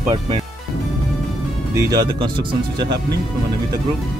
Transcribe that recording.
Apartment. These are the constructions which are happening from Anamita Group.